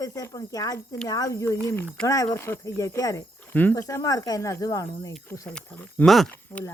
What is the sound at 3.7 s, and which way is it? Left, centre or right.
Speech, left.